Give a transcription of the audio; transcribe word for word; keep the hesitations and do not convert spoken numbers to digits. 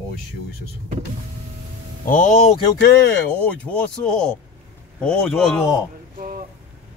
어씨, 여기 있었어. 어, 오케이 오케이. 어, 좋았어. 어, 좋아 좋아.